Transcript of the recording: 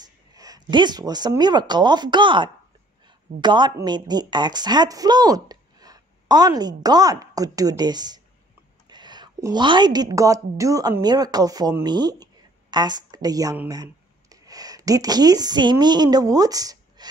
This was a miracle of God. God made the axe head float. Only God could do this. "Why did God do a miracle for me?" asked the young man. "Did he see me in the woods?